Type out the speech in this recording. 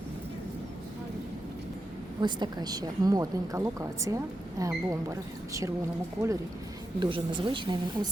Ось така ще модненька локація. Бомбер в червоному кольорі. Дуже незвичний. Він ось.